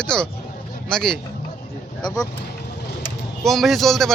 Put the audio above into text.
তো নাকি? তারপর কম বেশি চলতে পারে।